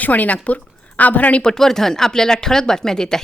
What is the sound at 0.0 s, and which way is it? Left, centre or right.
A woman's voice, left.